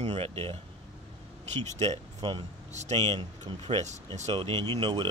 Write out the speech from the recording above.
Right there keeps that from staying compressed, and so then you know with